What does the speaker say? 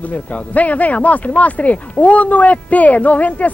Do mercado. Venha, venha, mostre, mostre. Uno EP, 95.